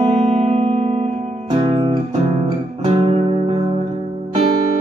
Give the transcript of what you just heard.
(no speech)